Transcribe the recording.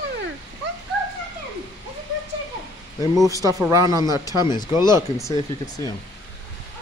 Let's go check him. Let's go check him. They move stuff around on their tummies. Go look and see if you can see them.